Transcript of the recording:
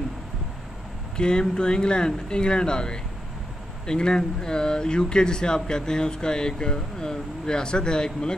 Came to England, England आ गए। England, UK जिसे आप कहते हैं, उसका एक रियासत है, एक मुल्क।